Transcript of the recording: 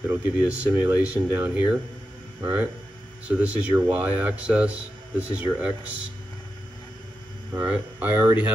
It'll give you a simulation down here. All right, so this is your Y axis, this is your X. All right, I already have